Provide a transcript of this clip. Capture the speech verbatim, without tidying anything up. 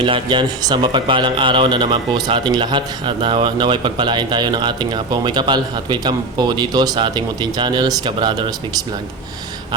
Lahat dyan, sa mapagpalang araw na naman po sa ating lahat at naw- naway pagpalain tayo ng ating uh, Poong Maykapal at welcome po dito sa ating munting channels, Ka Brothers Mix Vlog.